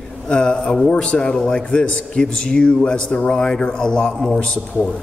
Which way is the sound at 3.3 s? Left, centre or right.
Centre.